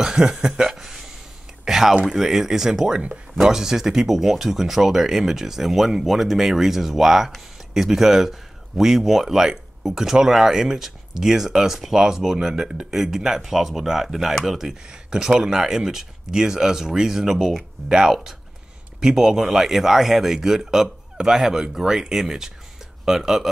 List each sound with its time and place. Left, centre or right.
0.0 s speech: centre
0.7 s a sound: centre
2.0 s speech: centre